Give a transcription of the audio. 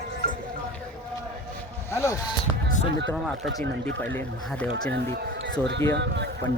Hello. So मित्रांनो, आताची नंदी पाहिले, महादेवाची नंदी, स्वर्गीय.